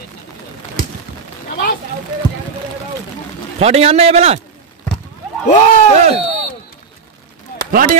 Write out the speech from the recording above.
Flirting हान्ने यो बेला। Flirting.